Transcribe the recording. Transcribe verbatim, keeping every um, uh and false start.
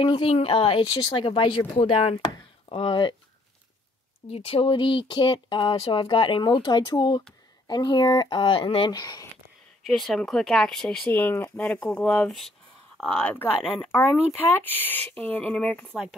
Anything, uh, it's just like a visor pull down uh, utility kit. Uh, so I've got a multi-tool in here, uh, and then just some quick accessing medical gloves. Uh, I've got an army patch and an American flag patch.